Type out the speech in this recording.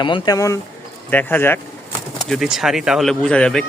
তেমন দেখা যাক, যদি ছাড়ি তাহলে বোঝা যাবে।